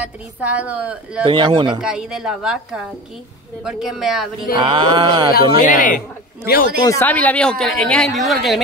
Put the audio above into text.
Cicatrizado. Tenías una. Me caí de la vaca aquí porque me abrí. Ah, tenía. Mire, viejo, con sábila, viejo, que en esa hendidura que le